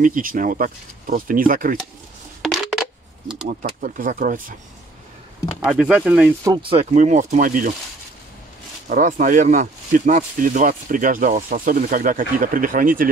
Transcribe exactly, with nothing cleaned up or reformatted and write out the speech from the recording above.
Герметичная, вот так просто не закрыть. Вот так только закроется. Обязательно инструкция к моему автомобилю. Раз, наверное, пятнадцать или двадцать пригождалась. Особенно, когда какие-то предохранители.